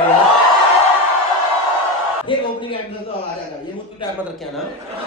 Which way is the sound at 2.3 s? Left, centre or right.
Centre.